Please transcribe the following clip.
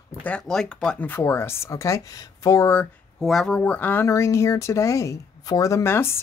That like button for us, okay? For whoever we're honoring here today, for the mess.